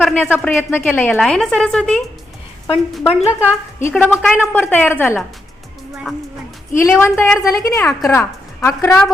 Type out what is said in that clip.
करण्याचा प्रयत्न केला याला, आहे ना सरस्वती? पण बनलं का इकडं? मग काय नंबर तयार झाला? 11. 11 तयार झालं की नाही? 11, 11.